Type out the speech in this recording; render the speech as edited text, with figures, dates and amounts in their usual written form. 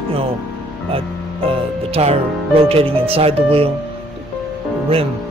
the tire rotating inside the wheel, the rim.